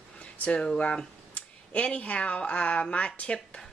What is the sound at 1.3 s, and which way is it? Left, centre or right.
Speech, left.